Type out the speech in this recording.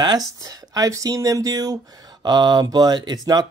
Best I've seen them do, but it's not.